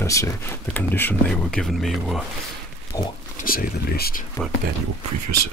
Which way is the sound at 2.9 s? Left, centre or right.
Centre.